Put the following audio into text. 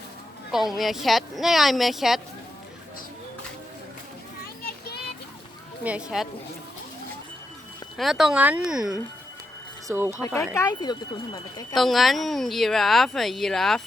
กล่อง meerkat นี่ไง meerkat meerkat แล้วตรงนั้น ซูมเข้าไป ใกล้ๆสิลูกจะซูมทำไมไปใกล้ๆ ตรงนั้นยีราฟอะยีราฟ